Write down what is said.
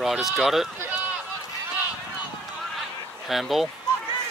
Ryder's got it. Handball.